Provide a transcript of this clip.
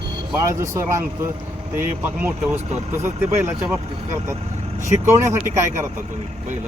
बाळ जसं रांगतं ते पाक मोठं होतं, तसंच ते बैलाच्या बाबतीत करतात. शिकवण्यासाठी काय करता तुम्ही बैल?